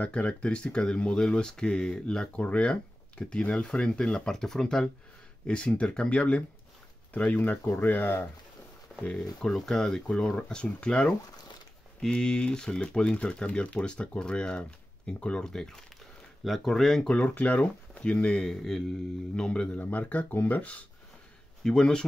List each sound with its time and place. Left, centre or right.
0.0 s speech: left
9.2 s speech: centre
17.1 s speech: left
19.8 s speech: left
21.6 s speech: centre